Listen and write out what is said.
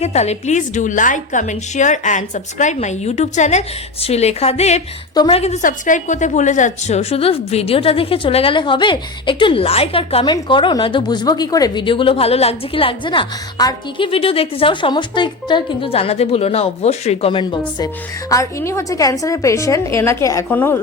তাহলে please do like, comment, share and subscribe my YouTube channel Sreelekha Deb. তোমরা কিন্তু subscribe করতে ভুলে যাচ্ছ, শুধু ভিডিওটা দেখে চলে গেলে হবে? একটু লাইক আর কমেন্ট করো, নয়তো বুঝবো কি করে ভিডিওগুলো ভালো লাগছে কি লাগছে না। আর কি কি ভিডিও দেখতে চাও সমস্তটা কিন্তু জানাতে ভুলো না অবশ্যই কমেন্ট বক্সে। আর ইনি হচ্ছে ক্যান্সারের পেশেন্ট, এনাকে এখনও